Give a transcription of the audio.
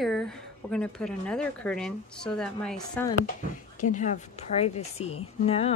Here, we're gonna put another curtain so that my son can have privacy. Now.